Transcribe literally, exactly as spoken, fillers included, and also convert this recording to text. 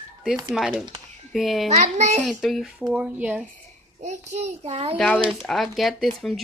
This might have been between three, four, yes, dollars. I got this from